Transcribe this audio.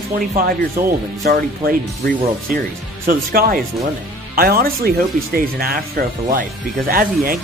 25 years old and he's already played in 3 World Series, so the sky is the limit. I honestly hope he stays an Astro for life, because as a Yankee